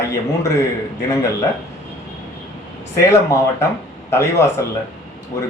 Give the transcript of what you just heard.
ஆகிய 3 தினங்களில் சேலம் மாவட்டம் தலைவாசலில் ஒரு